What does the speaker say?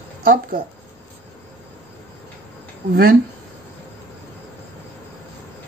आपका when.